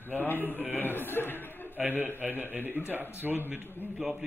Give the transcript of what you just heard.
Lernen, eine Interaktion mit unglaublich